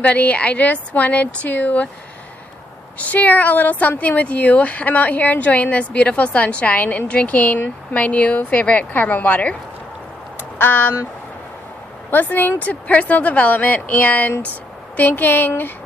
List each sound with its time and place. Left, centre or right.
0.0 s a woman's voice: left
3.0 s a woman's voice: left
10.6 s a woman's voice: left
12.1 s a woman's voice: left